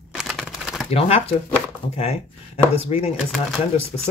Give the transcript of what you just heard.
You don't have to, okay? And this reading is not gender specific.